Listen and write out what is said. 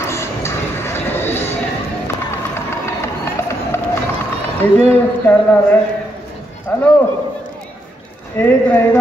Vijay Kerala red. Hello, एक रहेगा।